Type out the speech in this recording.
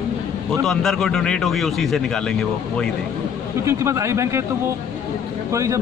वो तो अंदर कोई डोनेट होगी उसी से निकालेंगे, वो वही देंगे। क्योंकि उनके पास आई बैंक है तो वो कोई जब।